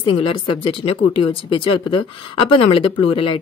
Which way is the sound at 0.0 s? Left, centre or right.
Left.